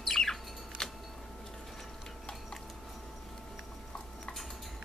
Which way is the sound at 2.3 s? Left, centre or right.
Centre.